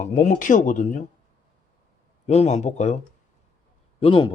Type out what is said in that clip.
몸을 키우거든요. 요 놈 한번 볼까요? 요 놈.